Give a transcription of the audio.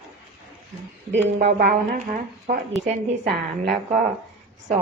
ดึงเบาๆนะคะ เพราะเส้นที่3แล้วก็